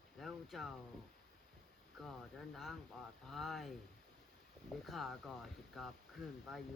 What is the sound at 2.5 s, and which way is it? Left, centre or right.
Speech, centre.